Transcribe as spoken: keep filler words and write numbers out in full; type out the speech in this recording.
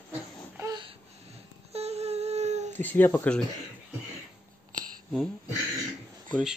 Ты себя покажи. М? Прыщ.